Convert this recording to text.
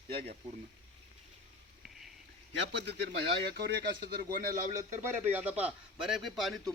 या घ्या पूर्ण. या पद्धतीने मग ह्या एकावर एक असं जर गोण्या लावल्या तर बऱ्यापैकी, आता पहा, बऱ्यापैकी पाणी.